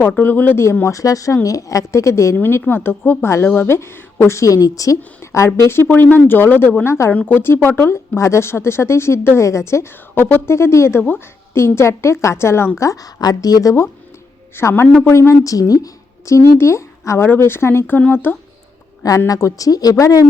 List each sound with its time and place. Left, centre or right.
0.2 s speech: left
0.6 s a woman's voice: left
2.3 s speech: left
4.4 s a woman's voice: left
5.6 s speech: left
7.1 s a woman's voice: left
10.2 s speech: left
10.5 s a woman's voice: left
12.8 s a woman's voice: left
14.5 s a woman's voice: left
19.3 s a woman's voice: left